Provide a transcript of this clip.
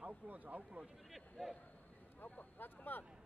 How close, how close. Rajkumar.